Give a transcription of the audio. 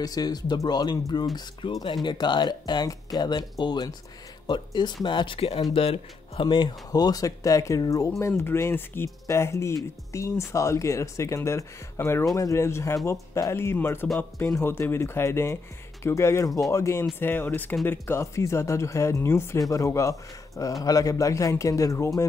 Versus the Brawling Brutes, Drew McIntyre and Kevin Owens. और इस match के अंदर हमें हो सकता है कि रोमन रेंस की पहली 3 साल के अरसे के अंदर हमें रोमन रेंस जो है वो पहली मर्तबा पिन होते हुए दिखाई दें, क्योंकि अगर वॉर गेम्स है और इसके अंदर काफ़ी ज़्यादा जो है न्यू फ्लेवर होगा। हालांकि ब्लड लाइन के अंदर रोमन